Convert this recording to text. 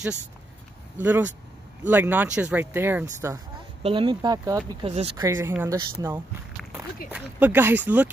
Just little like notches right there and stuff. But let me back up because it's crazy. Hang on, there's snow. But guys, look.